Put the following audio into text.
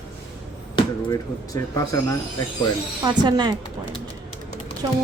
এটার ওয়েট হচ্ছে 5 আনা 1 পয়েন্ট। 5 আনা 1 পয়েন্ট।